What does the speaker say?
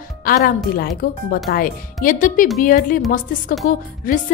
आराम दिलाएको बताए। यद्यपि बियरले मस्तिष्कको।